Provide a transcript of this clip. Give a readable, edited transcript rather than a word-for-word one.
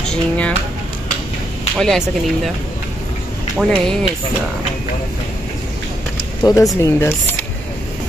Olha essa que linda. Olha essa. Todas lindas.